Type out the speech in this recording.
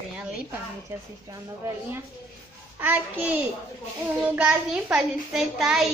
Ali pra gente assistir uma novelinha. Aqui um lugarzinho pra gente sentar.